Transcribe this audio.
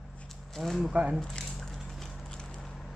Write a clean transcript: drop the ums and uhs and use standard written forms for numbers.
Pembukaan.